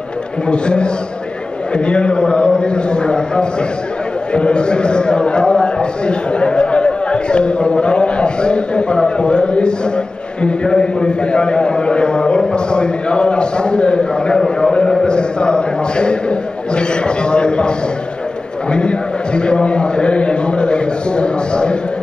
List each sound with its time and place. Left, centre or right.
0.5 s a man's voice: left